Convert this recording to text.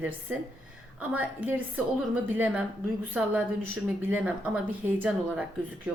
Ama ilerisi olur mu bilemem. Duygusallığa dönüşür mü bilemem ama bir heyecan olarak gözüküyor.